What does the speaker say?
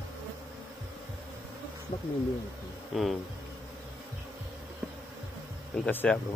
Mak mili. Kita siap.